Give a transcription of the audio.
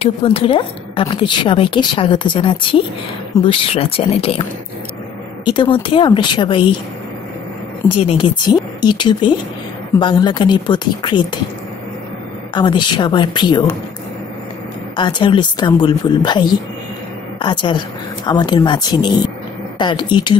YouTube বন্ধুরা, আপনাদের সবাইকে স্বাগত জানাচ্ছি বুশরা চ্যানেলে। ইতিমধ্যে আমরা সবাই জেনে গেছি ইউটিউবে বাংলা গানের পথিকৃৎ আমাদের সবার প্রিয় আজহারুল ইসলাম বুলবুল ভাই আজ আর আমাদের মাঝে নেই। তার ইউটিউব।